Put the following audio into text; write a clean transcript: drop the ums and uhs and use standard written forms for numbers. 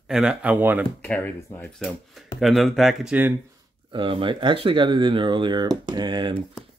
And I want to carry this knife. So got another package in. I actually got it in earlier, and